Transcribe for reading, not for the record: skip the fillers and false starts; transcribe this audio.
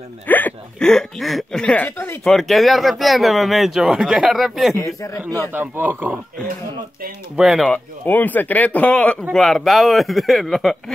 ¿Por qué se arrepiente, Memencho? ¿Por qué se arrepiente? No, tampoco. Bueno, un secreto guardado desde lo...